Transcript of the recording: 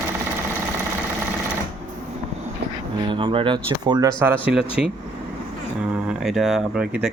আমরা এটা হচ্ছে ফোল্ডার ছাড়া সিলাচ্ছি। এটা আপনারা কি।